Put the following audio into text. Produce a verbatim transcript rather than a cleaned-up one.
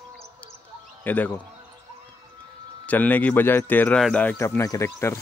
ये देखो, चलने की बजाय तैर रहा है डायरेक्ट अपना कैरेक्टर।